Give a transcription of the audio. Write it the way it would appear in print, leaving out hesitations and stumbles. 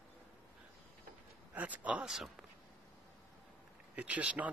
That's awesome. It's just non.